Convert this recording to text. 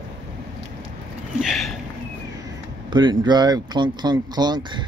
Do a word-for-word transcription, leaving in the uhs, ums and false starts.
Put it in drive, clunk, clunk, clunk.